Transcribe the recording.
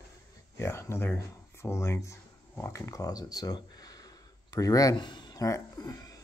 Yeah, another full-length walk-in closet. So pretty rad. All right.